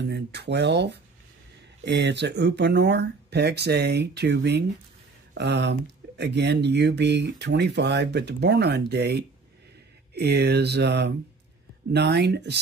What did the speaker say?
2012. It's a Uponor PEX A tubing. Again, the UB25, but the born on date is 9.